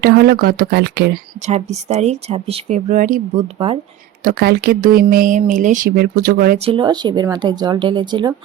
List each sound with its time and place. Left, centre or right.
0.0 s speech: right
1.5 s speech: right
4.2 s speech: right
6.7 s speech: centre